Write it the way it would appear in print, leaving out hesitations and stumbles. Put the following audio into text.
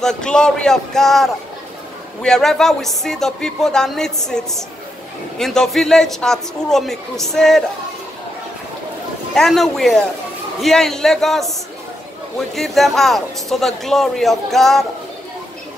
The glory of God. Wherever we see the people that needs it, in the village at Uromi Crusade, anywhere here in Lagos, we give them out to the glory of God.